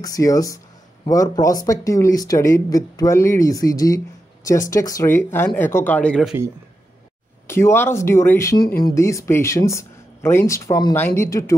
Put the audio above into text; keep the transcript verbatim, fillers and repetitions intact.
Years were prospectively studied with twelve lead E C G, chest X-ray and echocardiography. Q R S duration in these patients ranged from ninety to two.